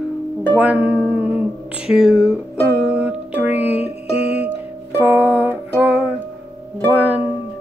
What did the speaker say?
1, 2, 3, 4, 1.